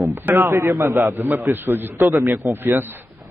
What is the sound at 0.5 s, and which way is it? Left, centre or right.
Speech, right.